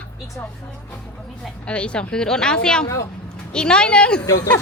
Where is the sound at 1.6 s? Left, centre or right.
Centre.